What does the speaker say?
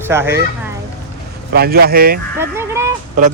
आहे, प्रांजू आहे.